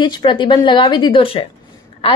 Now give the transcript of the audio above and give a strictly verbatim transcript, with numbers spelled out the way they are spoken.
જ પ્રતિબંધ લગાવી દીધો છે. આ